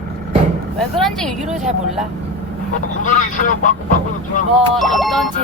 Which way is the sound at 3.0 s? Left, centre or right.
Left.